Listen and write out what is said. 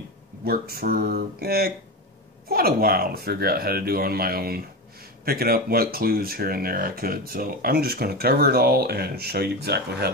Worked for quite a while to figure out how to do on my own, picking up what clues here and there I could. So I'm just going to cover it all and show you exactly how